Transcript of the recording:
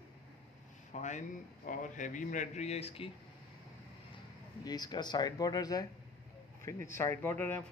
Fine और heavy embroidery है इसकी। ये इसका साइड बॉर्डर्स है, finish side border है।